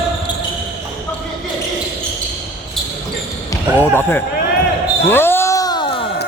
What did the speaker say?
너 앞에. 우와!